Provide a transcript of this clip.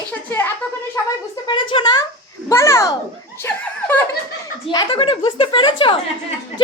এসেছে। এতক্ষণে সবাই বুঝতে পেরেছো না? বলো, এতক্ষণে বুঝতে পেরেছো?